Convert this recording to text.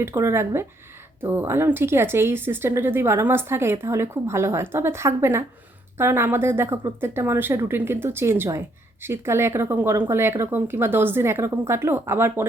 করে রাখবে। তো বললাম ঠিকই আছে, এই সিস্টেমটা যদি 12 মাস থাকে তাহলে খুব ভালো হয়। তবে থাকবে না, কারণ আমাদের দেখো প্রত্যেকটা মানুষের রুটিন কিন্তু চেঞ্জ হয়। শীতকালে একরকম, গরমকালে একরকম, কিংবা 10 দিন একরকম কাটলো, আবার পরে।